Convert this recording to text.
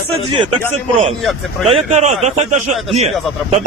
Це є, так це Я не можу правда. Ніяк це перевірити. Та Яка раз, да хай даже. Ви Знаєте, що Ні, я завтра та.